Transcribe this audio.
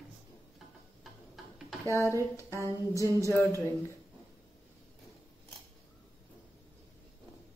Carrot and ginger drink.